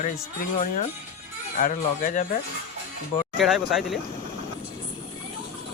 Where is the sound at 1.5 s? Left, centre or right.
Left.